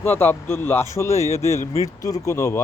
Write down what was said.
হাসনাত আবদুল্লাহ, আসলে এদের মৃত্যুর কোনো ভয়।